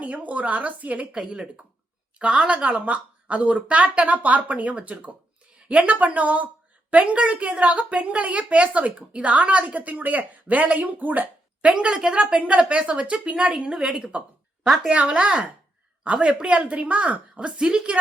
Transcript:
ஒரு அரசியலை கையில் எடுக்கும். காலகாலமா அது ஒரு பேட்டர்னா பார்ப்பனியம் வச்சிருக்கும். என்ன பண்ணும்? பெண்களுக்கு எதிராக பெண்களையே பேச வைக்கும். இது ஆணாதிக்கத்தினுடைய வேலையும் கூட. பெண்களுக்கு எதிராக பெண்களை பேச வச்சு பின்னாடி நின்னு வேடிக்கை பார்க்கும். பாத்தியா அவள? அவ எப்படியாலும் தெரியுமா? அவ சிரிக்கிறா.